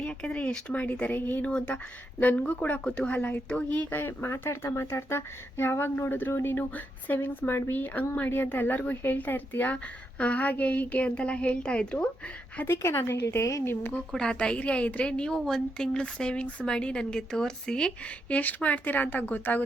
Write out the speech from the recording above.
ಯಾಕೆಂದರೆ ಎಷ್ಟು ಮಾಡಿದ್ದಾರೆ ಏನು ಅಂತ ನನಗೂ ಕೂಡ ಕುತೂಹಲ ಇತ್ತು. ಈಗ ಮಾತಾಡ್ತಾ ಮಾತಾಡ್ತಾ ಯಾವಾಗ ನೋಡಿದ್ರು ನೀನು ಸೇವಿಂಗ್ಸ್ ಮಾಡಿ ಹಂಗೆ ಮಾಡಿ ಅಂತ ಎಲ್ಲರಿಗೂ ಹೇಳ್ತಾ ಇರ್ತೀಯ, ಹಾಗೆ ಹೀಗೆ ಅಂತೆಲ್ಲ ಹೇಳ್ತಾಯಿದ್ರು. ಅದಕ್ಕೆ ನಾನು ಹೇಳಿದೆ, ನಿಮಗೂ ಕೂಡ ಧೈರ್ಯ ಇದ್ದರೆ ನೀವು ಒಂದು ತಿಂಗಳು ಸೇವಿಂಗ್ಸ್ ಮಾಡಿ ನನಗೆ ತೋರಿಸಿ, ಎಷ್ಟು ಮಾಡ್ತೀರಾ ಅಂತ ಗೊತ್ತಾಗುತ್ತೆ.